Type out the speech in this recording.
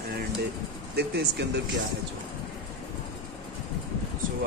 And देखते हैं इसके अंदर क्या है। जो सो।